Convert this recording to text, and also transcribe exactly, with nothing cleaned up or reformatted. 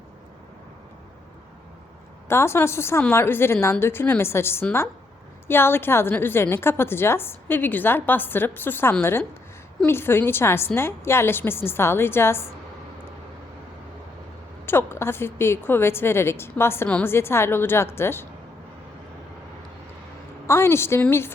Daha sonra susamlar üzerinden dökülmemesi açısından yağlı kağıdını üzerine kapatacağız ve bir güzel bastırıp susamların milföyün içerisine yerleşmesini sağlayacağız. Çok hafif bir kuvvet vererek bastırmamız yeterli olacaktır. Aynı işlemi milföy